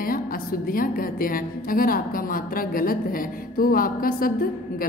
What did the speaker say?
या अशुद्धियाँ कहते हैं। अगर आपका मात्रा गलत है तो आपका शब्द गलत।